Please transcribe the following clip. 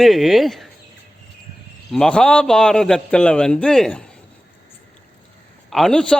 மகாபாரதத்தில் வந்து.